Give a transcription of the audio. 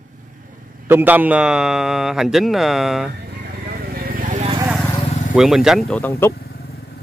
Trung tâm hành chính huyện Bình Chánh, chỗ Tân Túc.